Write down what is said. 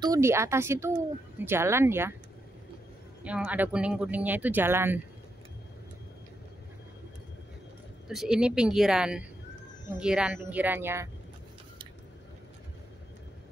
Itu di atas itu jalan ya. Yang ada kuning-kuningnya itu jalan. Terus ini pinggirannya.